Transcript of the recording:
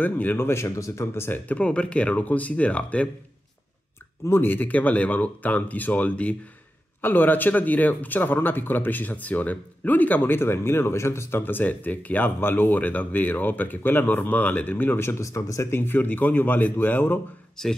Del 1977, proprio perché erano considerate monete che valevano tanti soldi. Allora, c'è da fare una piccola precisazione. L'unica moneta del 1977 che ha valore davvero, perché quella normale del 1977 in fior di conio vale 2 euro, se